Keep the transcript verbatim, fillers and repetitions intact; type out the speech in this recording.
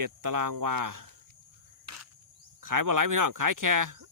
ตารางวา ขายบ่หลายพี่น้อง ขายแค่